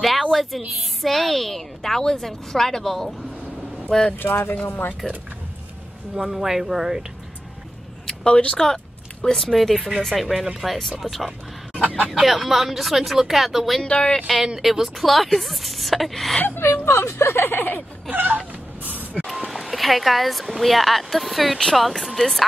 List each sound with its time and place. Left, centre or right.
0.0 s a sound: centre
1.0 s a woman's voice: centre
4.2 s speech: left
5.0 s speech: centre
6.2 s speech: centre
8.1 s a sound: left
8.5 s speech: centre
10.2 s speech: centre
13.8 s speech: left
14.4 s speech: centre
16.4 s speech: left
18.1 s laughter: right
18.8 s vehicle: right
19.2 s speech: centre